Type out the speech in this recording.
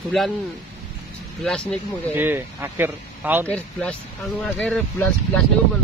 Bulan 11 niku mungkin. Nggih, akhir tahun. Akhir 11, anu, akhir bulan 11 niku.